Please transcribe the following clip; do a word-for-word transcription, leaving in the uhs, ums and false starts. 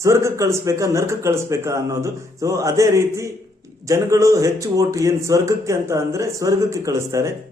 ಸ್ವರ್ಗಕ್ಕೆ ಕಳಿಸ್ಬೇಕಾ, ನರಕಕ್ಕೆ ಕಳಿಸ್ಬೇಕಾ ಅನ್ನೋದು. ಸೊ ಅದೇ ರೀತಿ ಜನಗಳು ಹೆಚ್ಚು ಓಟ್ ಏನು ಸ್ವರ್ಗಕ್ಕೆ ಅಂತ ಅಂದ್ರೆ ಸ್ವರ್ಗಕ್ಕೆ ಕಳಿಸ್ತಾರೆ.